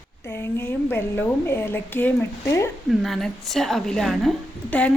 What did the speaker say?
തേങ്ങയും വെല്ലവും ഏലക്കയും ഇട്ട് നനച്ച അവിലാണ്. തേങ്ങ.